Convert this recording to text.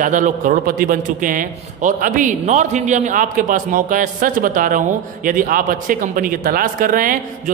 ज़्यादा लोग करोड़पति बन चुके हैं। और अभी नॉर्थ इंडिया में आपके पास मौका है, सच बता रहा हूँ, यदि आप अच्छे कंपनी की तलाश कर रहे हैं जो।